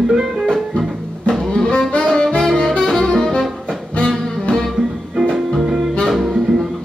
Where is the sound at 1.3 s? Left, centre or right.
Centre.